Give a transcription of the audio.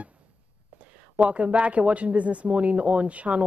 Welcome back. You're watching Business Morning on Channel.